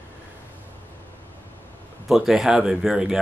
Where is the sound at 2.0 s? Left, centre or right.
Centre.